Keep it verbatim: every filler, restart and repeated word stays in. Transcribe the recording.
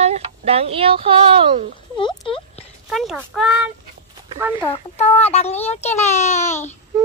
Đáng yêu không? Con thỏ con, con thỏ to đáng yêu chưa này.